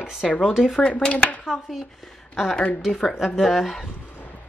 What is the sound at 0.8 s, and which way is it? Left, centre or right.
Speech, left.